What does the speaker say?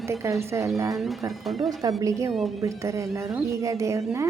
ಮತ್ತೆ ಕಳಸ ಎಲ್ಲಾನು ಕರ್ಕೊಂಡು ತಬ್ಲಿಗೆ ಹೋಗ್ಬಿಡ್ತಾರೆ ಎಲ್ಲರೂ. ಈಗ ದೇವ್ರನ್ನ.